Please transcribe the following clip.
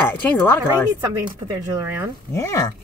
It changes a lot of colors. I need something to put their jewelry on. Yeah.